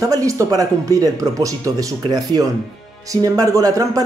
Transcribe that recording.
Estaba listo para cumplir el propósito de su creación. Sin embargo, la trampa